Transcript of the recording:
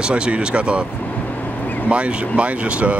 It's nice that you just got the, mine's just a